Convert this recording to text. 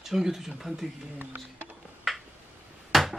전기도 좀 판때기.